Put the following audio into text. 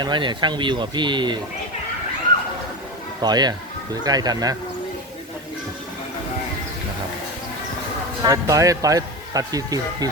ไว้เนี่ยช่างวิวกับพี่ ต่อยอ่ะอยู่ใกล้ๆกันนะ ครับ ไอ้ต่อยตัดกี่